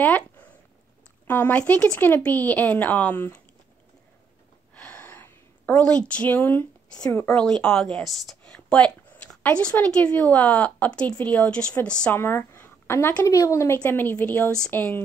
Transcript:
That. I think it's going to be in early June through early August. But I just want to give you a update video just for the summer. I'm not going to be able to make that many videos in